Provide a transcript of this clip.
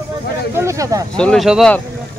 40,000।